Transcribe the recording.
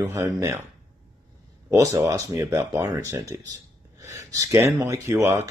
Home now. Also ask me about buyer incentives. Scan my QR